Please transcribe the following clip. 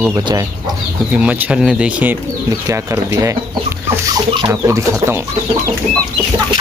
को बचाए, क्योंकि मच्छर ने देखिए क्या कर दिया है। मैं आपको दिखाता हूँ।